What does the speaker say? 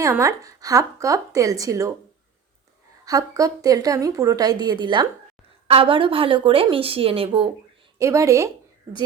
আমার half cup তেল ছিল, হাফ কাপ তেলটা আমি পুরোটাই দিয়ে দিলাম। আবারও ভালো করে মিশিয়ে নেব। এবারে যে